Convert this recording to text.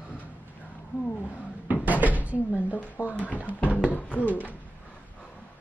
然后进门的话，它会有个。